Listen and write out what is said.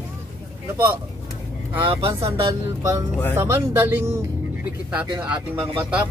Ano po? Pansamandaling pikit natin ang ating mga mata.